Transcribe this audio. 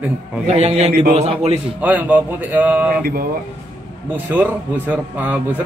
Enggak, yang dibawa sama polisi. Oh, yang bawa putih, Yang dibawa busur.